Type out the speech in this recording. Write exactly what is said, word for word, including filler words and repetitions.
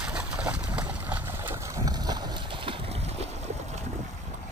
(no speech)